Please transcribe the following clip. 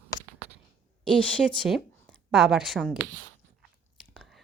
এসেছে বাবার সঙ্গে।